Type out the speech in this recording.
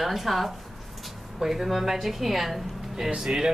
On top, waving my magic hand. Can you see it?